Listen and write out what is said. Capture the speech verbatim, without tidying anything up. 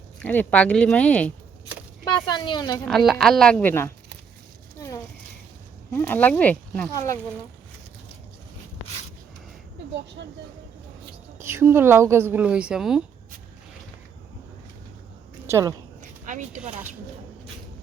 আরে পাগলি মায়ে। বাস আর নিও না এখান আর লা- আর লাগবে না। হ্যাঁ, আর লাগবে না। আর লাগবে না। বসার জায়গা। কি সুন্দর লাউ গাছগুলো হয়েছে আম্মু। চলো। আমি একটু পর আসবো।